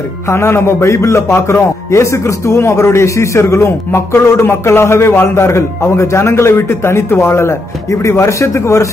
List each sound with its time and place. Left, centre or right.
0.3 s a man's voice: left